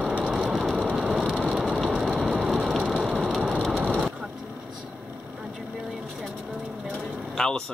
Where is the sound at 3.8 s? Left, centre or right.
Right.